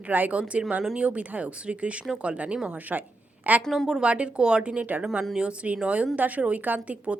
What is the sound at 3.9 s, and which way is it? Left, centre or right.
A woman's voice, right.